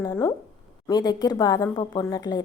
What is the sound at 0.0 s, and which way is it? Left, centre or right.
A woman's voice, centre.